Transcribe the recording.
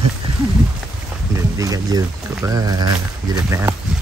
Đường đi ra giường của gia đình Nam.